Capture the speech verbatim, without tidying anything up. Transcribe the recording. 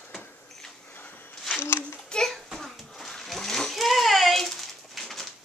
This one. Okay.